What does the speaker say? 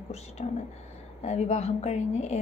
കുറിച്ചിട്ടാണ്. വിവാഹം കഴിഞ്ഞ്.